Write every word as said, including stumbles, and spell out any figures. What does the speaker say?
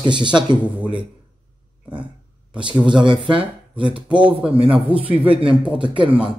Que c'est ça que vous voulez. Hein? Parce que vous avez faim, vous êtes pauvre, maintenant vous suivez n'importe quel menteur.